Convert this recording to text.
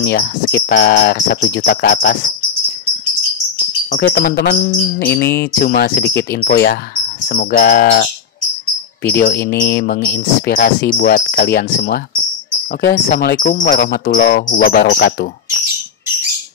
Ya, sekitar 1 juta ke atas. Oke teman-teman, ini cuma sedikit info ya. Semoga video ini menginspirasi buat kalian semua. Oke, assalamualaikum warahmatullahi wabarakatuh.